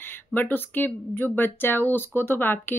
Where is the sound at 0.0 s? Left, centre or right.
Left.